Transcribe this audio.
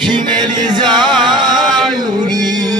মেলি যায় উড়ি।